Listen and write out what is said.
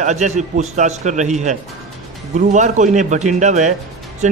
अजय से पूछताछ कर रही है। गुरुवार को इन्हें बठिंडा व।